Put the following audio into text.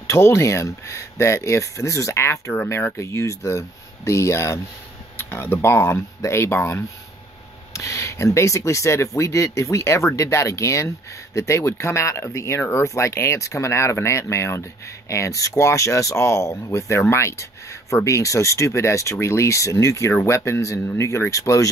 Told him that if, and this was after America used the bomb, the A-bomb, and basically said if we ever did that again, that they would come out of the inner earth like ants coming out of an ant mound and squash us all with their might for being so stupid as to release nuclear weapons and nuclear explosions.